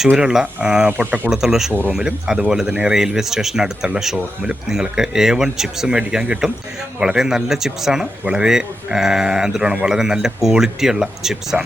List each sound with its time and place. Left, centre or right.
0.2 s speech: centre
0.9 s speech: right
1.3 s speech: centre